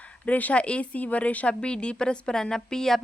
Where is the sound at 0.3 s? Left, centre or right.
Left.